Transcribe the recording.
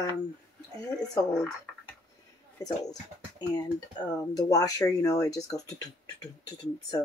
It's old. It's old. And the washer, you know, it just goes. So.